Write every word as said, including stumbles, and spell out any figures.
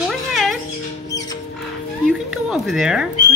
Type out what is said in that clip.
Go ahead. You can go over there.